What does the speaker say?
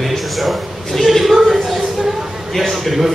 Inch or so. And you can move your face. Yes, you can move.